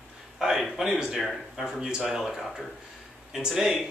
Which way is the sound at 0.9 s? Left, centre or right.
Centre.